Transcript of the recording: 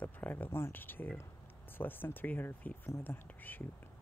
A private launch too. It's less than 300 feet from where the hunters shoot.